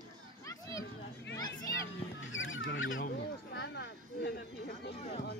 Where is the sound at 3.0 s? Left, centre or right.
Left.